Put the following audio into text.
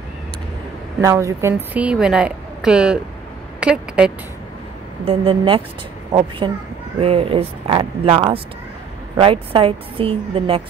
Now you can see when I click it, then the next option where is at last right side, see the next.